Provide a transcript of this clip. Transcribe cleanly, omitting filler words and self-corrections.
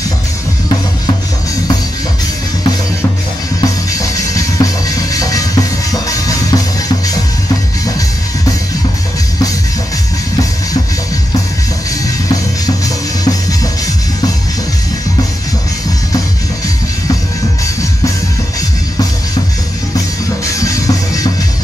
(no speech)